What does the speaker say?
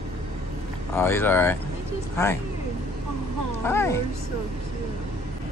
Oh, he's all right. Hi. Hi. Oh, You're so cute.